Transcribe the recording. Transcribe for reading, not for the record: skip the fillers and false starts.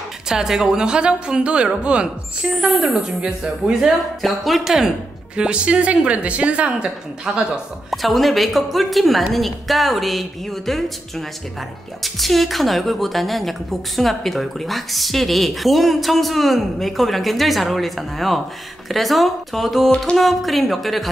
자, 제가 오늘 화장품도 여러분 신상들로 준비했어요. 보이세요? 제가 꿀템 그리고 신생 브랜드 신상 제품 다 가져왔어. 자, 오늘 메이크업 꿀팁 많으니까 우리 미우들 집중하시길 바랄게요. 칙칙한 얼굴보다는 약간 복숭아빛 얼굴이 확실히 봄 청순 메이크업이랑 굉장히 잘 어울리잖아요. 그래서 저도 톤업 크림 몇 개를